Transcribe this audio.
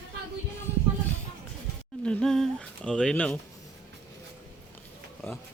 Ano na? Okay na oh. Ah.